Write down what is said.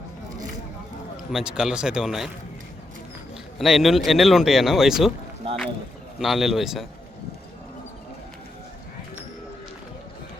మంచి కలర్స్ అయితే ఉన్నాయి అన్న. ఎన్ని నెలలు ఉంటాయి అన్న వయసు? 4 నెలలు. 4 నెలల వయసా?